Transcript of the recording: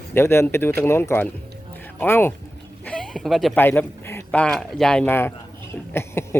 เดี๋ยวเดินไปดูตรงโน้นก่อน เอ้า ว่าจะไปแล้วป้ายายมา